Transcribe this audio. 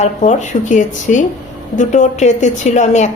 তারপর শুকিয়েছি। দুটো ট্রেতে ছিল, আমি।